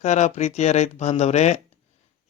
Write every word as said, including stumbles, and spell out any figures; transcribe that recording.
ನಮಸ್ಕಾರ ಪ್ರೀತಿಯ ರೈತ ಬಾಂಧವರೇ.